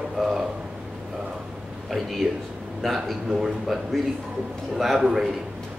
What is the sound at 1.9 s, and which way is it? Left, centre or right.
A man's voice, centre.